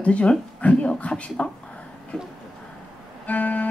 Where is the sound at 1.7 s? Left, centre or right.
Left.